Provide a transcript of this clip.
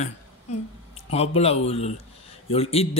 Hobola, you'll eat.